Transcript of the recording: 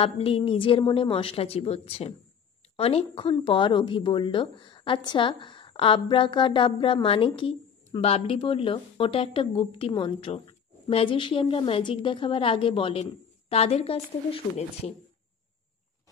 বাবলি নিজের মনে মশলা চিবোচ্ছে। অনেকক্ষণ পর অভি বলল, আচ্ছা আব্রাকাডাবরা মানে কি? বাবলি বলল, ওটা একটা গুপ্তি মন্ত্র, ম্যাজিশিয়ানরা ম্যাজিক দেখাবার আগে বলেন, তাদের কাছ থেকে শুনেছি।